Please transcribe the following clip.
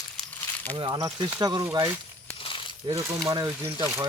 আমি আনার চেষ্টা করবো গাইস, এরকম মানে ওই জিনটা ভয়।